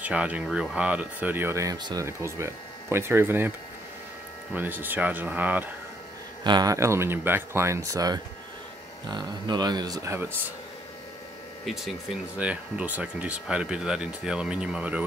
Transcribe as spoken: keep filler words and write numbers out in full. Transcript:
Charging real hard at thirty odd amps, it only pulls about zero point three of an amp when this is charging hard. Uh, aluminium backplane, so uh, not only does it have its heatsink fins there, it also can dissipate a bit of that into the aluminium of it.